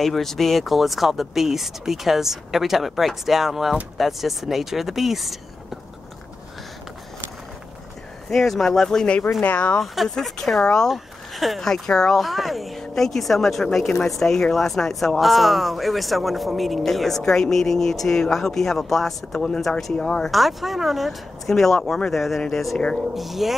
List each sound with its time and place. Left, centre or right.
0.0 s speech: centre
8.3 s speech: centre
9.4 s speech: left
9.8 s speech: centre
20.2 s speech: centre